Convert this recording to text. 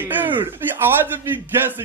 Dude, the odds of me guessing